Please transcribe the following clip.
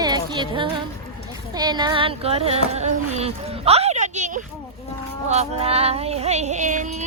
กี่เทอม ไม่นานก็เริ่ม โอ้ยโดนยิง ออกลายให้เห็น